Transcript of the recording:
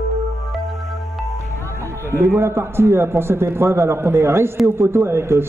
Les voilà partis pour cette épreuve alors qu'on est resté au poteau avec.